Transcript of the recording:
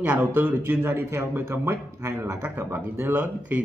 Nhà đầu tư thì chuyên gia đi theo Becamex hay là các tập đoàn kinh tế lớn, khi.